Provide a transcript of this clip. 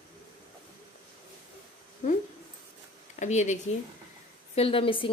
अब ये देखिए, fill the missing.